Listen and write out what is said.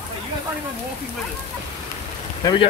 You guys aren't even walking with us. There we go.